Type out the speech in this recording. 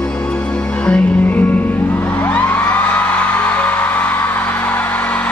爱你。